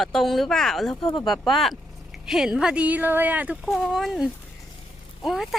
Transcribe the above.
ตรงหรือเปล่า แล้วพอแบบว่า เห็นพอดีเลยอ่ะทุกคน โอ้ย